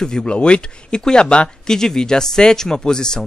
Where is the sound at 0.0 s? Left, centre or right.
Centre.